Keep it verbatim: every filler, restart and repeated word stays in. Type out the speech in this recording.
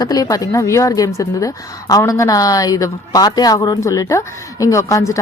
பக்கத்துலேயே பார்த்தீங்கன்னா VR games இருந்தது. அவனுங்க நான் இதை பார்த்தே ஆகணும்னு சொல்லிட்டு இங்கே உட்காந்துட்டாங்க.